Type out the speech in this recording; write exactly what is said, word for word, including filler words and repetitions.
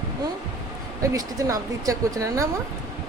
হুম, ওই বৃষ্টিতে নামতে ইচ্ছা করছে না, না মা?